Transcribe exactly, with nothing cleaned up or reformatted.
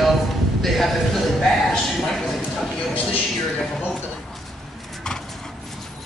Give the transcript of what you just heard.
They have the filly Bass, who might win the Kentucky Oaks this year, and they'll promote Billy.